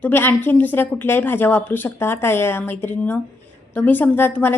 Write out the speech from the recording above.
तुम्ही आणखीन दुसऱ्या कुठल्याही भाज्या वापरू शकता. मैत्रिणींनो, तुम्ही समजा तुम्हाला.